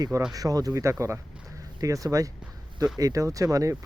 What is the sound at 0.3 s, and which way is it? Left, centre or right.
Speech, right.